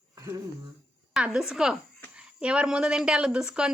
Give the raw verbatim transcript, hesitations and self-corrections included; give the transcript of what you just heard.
దుసుకో, ఎవరు ముందు తింటే వాళ్ళు దుసుకో.